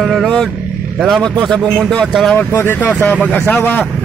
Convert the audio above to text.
Nanonood. Salamat po sa buong mundo at salamat po dito sa mag-asawa.